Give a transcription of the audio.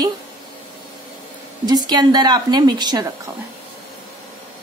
जिसके अंदर आपने मिक्सचर रखा हुआ है।